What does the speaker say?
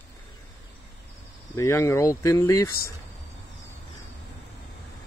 The young rolled in leaves.